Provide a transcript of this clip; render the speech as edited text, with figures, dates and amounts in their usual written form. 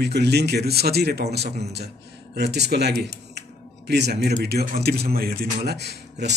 लिङ्कहरू सजिलै पाउन सक्नुहुन्छ। र त्यसको लागि प्लिज मेरो भिडियो अन्तिमसम्म हेरिदिनु होला। र।